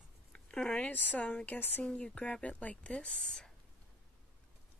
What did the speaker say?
Alright, so I'm guessing you grab it like this.